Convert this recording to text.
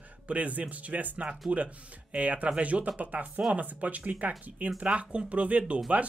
Por exemplo, se tiver assinatura através de outra plataforma, você pode clicar aqui, entrar com provedor. Vários